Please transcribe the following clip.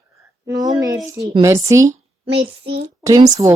No mercy. Mercy. Mercy. Triumphs.